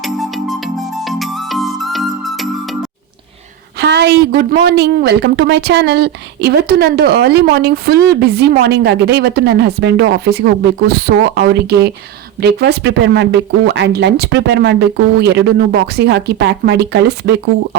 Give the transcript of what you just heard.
Hi, good morning, welcome to my channel. ಇವತ್ತು ನಂದು early morning full busy morning ಆಗಿದೆ. ಇವತ್ತು ನನ್ನ ಹಸ್ಬೆಂಡು ಆಫೀಸಿಗೆ ಹೋಗಬೇಕು. ಸೊ ಅವರಿಗೆ ಬ್ರೇಕ್ಫಾಸ್ಟ್ ಪ್ರಿಪೇರ್ ಮಾಡಬೇಕು and lunch prepare ಮಾಡಬೇಕು. ಎರಡನ್ನೂ ಬಾಕ್ಸಿಗೆ ಹಾಕಿ ಪ್ಯಾಕ್ ಮಾಡಿ ಕಳಿಸ್ಬೇಕು.